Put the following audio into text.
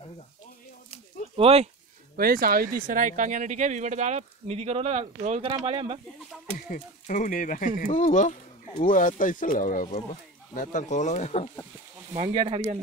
ඔයි ඔය සාවිත ඉස්සරහා එක්කන් යන ටිකේ බිමට දාලා නිදි කරවලා රෝල් කරන් බලයන් බං. ඔව් නේ බං. ඔව් බං. ඌ ඇත්ත ඉස්සෙල්ලා ඔය බබා. නැත්තම් කෝල ඔය. මං ගියාට හරියන්නේ.